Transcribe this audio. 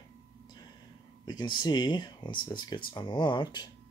We can see, once this gets unlocked,